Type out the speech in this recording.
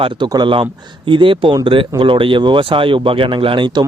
பார்த்து கொள்ளலாம். இதே போன்று உங்களுடைய விவசாய உபகரணங்கள் அனைத்தும்.